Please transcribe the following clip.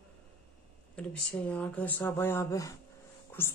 Öyle bir şey ya arkadaşlar, bayağı bir kurs.